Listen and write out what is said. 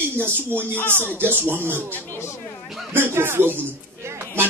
Nya so wɔnyinsɛn just one month na nkurɔfoɔ ahunu.